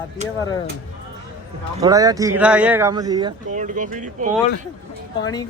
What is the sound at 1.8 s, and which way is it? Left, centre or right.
Speech, centre.